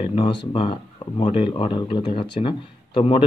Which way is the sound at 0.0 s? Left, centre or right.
Left.